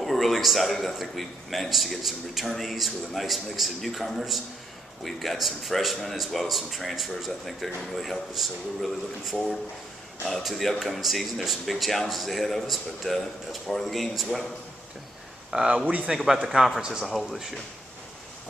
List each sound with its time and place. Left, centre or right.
0.0 s a man's voice: centre
15.5 s speech: centre
16.4 s a man's voice: centre